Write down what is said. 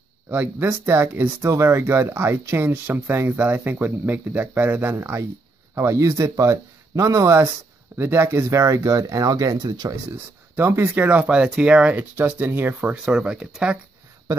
Like, this deck is still very good. I changed some things that I think would make the deck better than how I used it, but nonetheless, the deck is very good, and I'll get into the choices. Don't be scared off by the Tierra. It's just in here for sort of like a tech. But